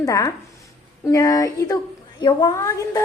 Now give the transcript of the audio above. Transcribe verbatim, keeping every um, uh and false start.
ಇದು ಯಾವಾಗಿಂದ.